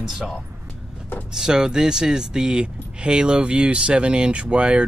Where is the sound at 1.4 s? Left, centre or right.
Centre.